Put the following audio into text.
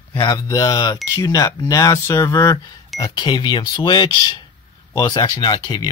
We have the QNAP NAS server, a KVM switch. Well, it's actually not a KVM.